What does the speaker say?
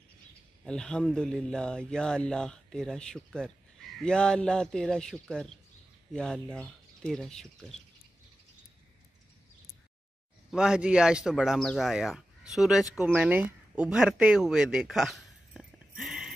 अल्हम्दुलिल्लाह, या अल्लाह तेरा शुक्र, या अल्लाह तेरा शुक्र, या अल्लाह तेरा शुक्र। वाह जी, आज तो बड़ा मज़ा आया। सूरज को मैंने उभरते हुए देखा।